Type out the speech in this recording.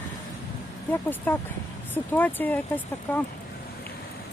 Якось так, ситуація якась така.